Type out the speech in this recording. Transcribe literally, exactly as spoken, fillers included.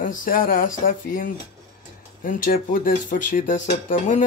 În seara asta, fiind început de sfârșit de săptămână,